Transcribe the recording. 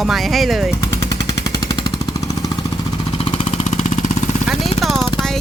ใหม่ให้เลย อันนี้ต่อไป